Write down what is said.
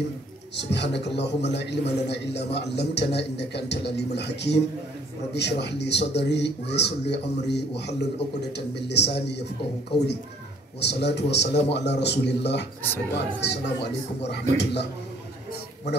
سبحانك اللهم لا علم لنا إلا ما علمتنا إنك أنت العليم الحكيم. رب اشرح لي صدري ويسر لي أمري واحلل عقدة من لساني يفقه قولي. والصلاة والسلام على رسول الله وبعد. السلام عليكم ورحمة الله. Muna.